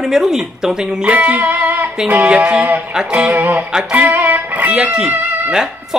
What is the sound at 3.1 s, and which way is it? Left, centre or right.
Music, right.